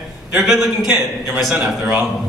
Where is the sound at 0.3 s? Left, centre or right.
Centre.